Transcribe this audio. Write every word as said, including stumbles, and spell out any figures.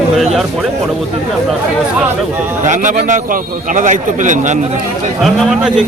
হয়ে যাওয়ার পরে পরবর্তীতে আমরা সমস্ত উঠে রান্না বান্না কারা দায়িত্ব পেলেন? রান্না রান্নাবান্না যে।